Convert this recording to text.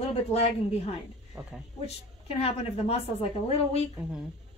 Little bit lagging behind. Okay. Which can happen if the muscle's like a little weak.